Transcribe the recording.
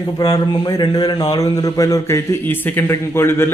ప్రారంభమై 2400 రూపాయల వరకు అయితే ఈ సెకండ్ రకం క్వాలిటీ ధరలు.